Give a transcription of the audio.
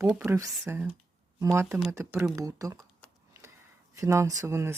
Попри все, матимете прибуток, фінансову.